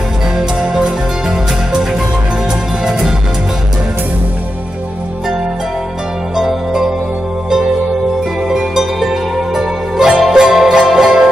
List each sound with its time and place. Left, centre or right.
2.8 s music: centre
6.3 s music: centre
8.5 s music: centre